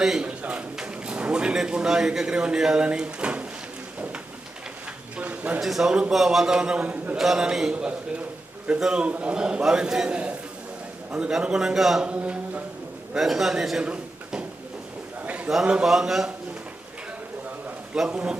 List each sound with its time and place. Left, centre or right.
0.0 s speech: centre
5.1 s a sound: right
5.5 s a man's voice: centre; by 7.2 s right
7.2 s a man's voice: centre
12.0 s speech: right
13.1 s a man's voice: centre
13.8 s a sound: centre
15.6 s a man's voice: centre
15.9 s a man's voice: centre
18.1 s speech: centre